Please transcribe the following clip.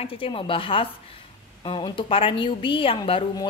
Cece mau bahas untuk para newbie yang baru